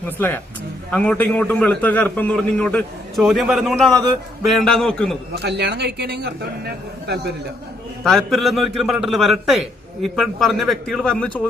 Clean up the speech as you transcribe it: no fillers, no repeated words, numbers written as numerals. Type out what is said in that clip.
മനസ്സിലായ? അങ്ങോട്ടും ഇങ്ങോട്ടും വെളുത്ത കറുപ്പെന്ന് പറഞ്ഞ് ഇങ്ങോട്ട് ചോദ്യം വരുന്നോണ്ടാണ് അത് വേണ്ടാന്ന് വെക്കുന്നത്. അപ്പൊ കല്യാണം കഴിക്കണമെങ്കിൽ കറുത്ത പെണ്ണിനെ താല്പര്യമില്ല. താല്പര്യമില്ലെന്ന് ഒരിക്കലും പറഞ്ഞിട്ടില്ല. വരട്ടെ, ഇപ്പൊ പറഞ്ഞ വ്യക്തികൾ വന്ന്.